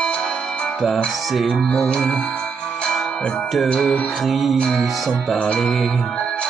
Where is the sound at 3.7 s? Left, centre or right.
Centre.